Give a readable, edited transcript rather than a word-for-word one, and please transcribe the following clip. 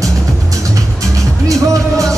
Livorno.